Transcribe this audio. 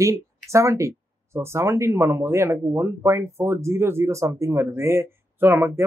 17. So 17 பண்ணும்போது எனக்கு 1.400 something வருது. ஸோ நமக்கு.